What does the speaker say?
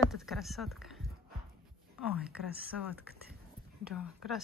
Этот красотка. Ой, красотка ты. Да, красотка.